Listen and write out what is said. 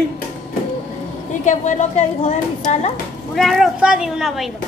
¿Y qué fue lo que dijo de mi sala? Una rosada y una vaina.